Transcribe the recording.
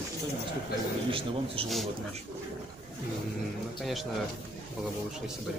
Насколько было лично вам тяжело в этом матче? Ну, конечно, было бы лучше, если бы.